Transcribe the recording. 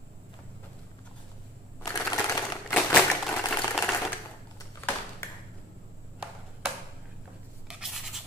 (no speech)